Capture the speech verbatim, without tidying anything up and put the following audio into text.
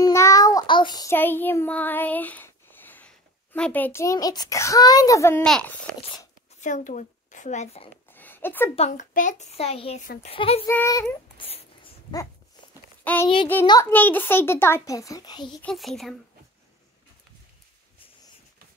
Now I'll show you my my bedroom. It's kind of a mess. It's filled with presents. It's a bunk bed, so here's some presents. And you do not need to see the diapers. Okay, you can see them.